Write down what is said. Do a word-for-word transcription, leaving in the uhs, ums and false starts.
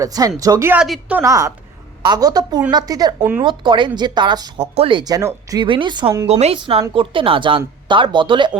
করেছেন। যোগী আদিত্যনাথ আগত পুণ্যার্থীদের অনুরোধ করেন যে তারা সকলে যেন ত্রিবেণী সঙ্গমেই স্নান করতে না যান, তার বদলে।